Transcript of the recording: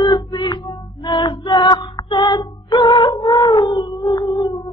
نزحت الدموع.